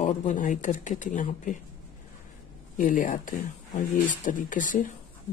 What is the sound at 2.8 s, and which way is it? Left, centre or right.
Speech, left.